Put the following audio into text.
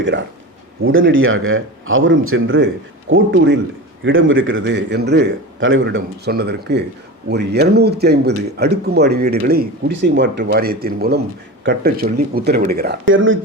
உடனடியாக அவரும் சென்று கோட்டூரில் இடம் இருக்கிறது என்று தலைவரிடம் சொன்னதற்கு ஒரு 250 அடுக்குமாடி வீடுகளை குடிசை மாற்று வாரியத்தின் மூலம் கட்டச் சொல்லி உத்தரவிடுகிறார்.